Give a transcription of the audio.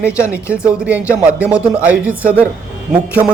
च्या निखिल चौधरी यांच्या माध्यमातून आयोजित सदर मुख्यमंत्री.